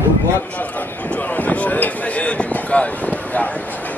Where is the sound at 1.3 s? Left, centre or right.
Left.